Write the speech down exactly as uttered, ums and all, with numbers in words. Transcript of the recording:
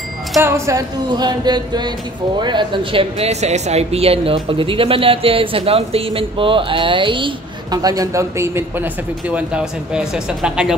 thousand two hundred twenty-four at ang syempre sa S R P yan, no? Pagdating naman natin sa down payment po ay ang kanyang down payment po nasa fifty-one thousand pesos at ang kanyang